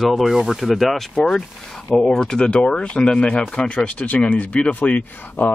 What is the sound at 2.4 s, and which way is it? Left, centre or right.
Speech, left.